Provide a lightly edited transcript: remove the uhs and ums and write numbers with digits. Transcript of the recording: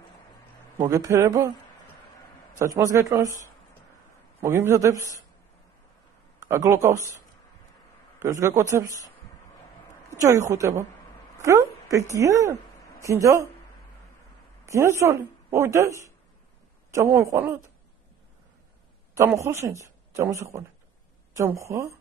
მოგეფერება, საჭმელს გაჭმევს, მოგიმზადებს, აგლოკავს, ბევრს გაკოცებს, ჩაგიხუტება. გა? გაგია? გინდა? გინდა ცოლი? მოვიდეს? ჩამოვიყვანოთ? ჩამოხვალ შენც? ჩამოსაყვანებ. ჩამოხვალ?